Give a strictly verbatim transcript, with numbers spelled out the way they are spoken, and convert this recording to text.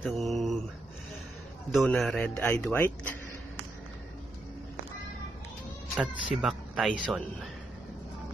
Itong Donna Red Eyed White at si Buck Tyson.